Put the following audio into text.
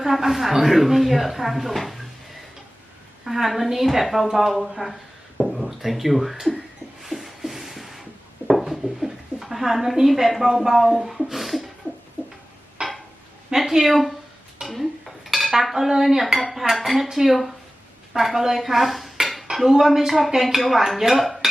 ครับอาหารวันนี้ไม่เยอะครับลูกอาหารวันนี้แบบเบาๆค่ะ Oh, thank you. อาหารวันนี้แบบเบาๆ แมทธิว ตักเอาเลยเนี่ยผัดผักแมทธิว ตักเอาเลยครับ รู้ว่าไม่ชอบแกงเขียวหวานเยอะ